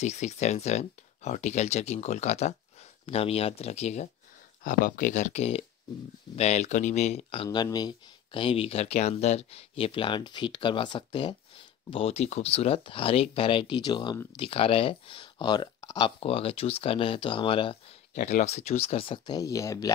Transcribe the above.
6677, horticulture king Kolkata, नाम याद रखिएगा। आप आपके घर के बैल्कनी में, आंगन में, कहीं भी घर के अंदर ये प्लांट फिट करवा सकते हैं। बहुत ही खूबसूरत हर एक वैरायटी जो हम दिखा रहे हैं, और आपको अगर चूज़ करना है तो हमारा कैटलॉग से चूज़ कर सकते हैं। यह है ब्लैक।